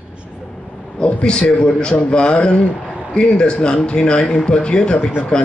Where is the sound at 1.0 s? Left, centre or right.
Left.